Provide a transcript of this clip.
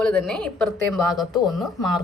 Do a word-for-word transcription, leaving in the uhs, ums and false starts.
അതുപോലെ തന്നെ ഇപ്പുറത്തെയും ഭാഗത്തും ഒന്ന് മാർക്ക്.